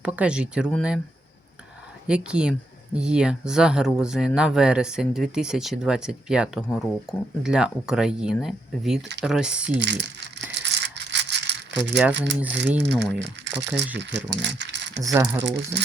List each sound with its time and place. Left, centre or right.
0.0 s speech: centre
2.0 s speech: centre
9.6 s speech: right
10.5 s rattle: right
12.1 s speech: right
15.0 s speech: centre
15.4 s speech: right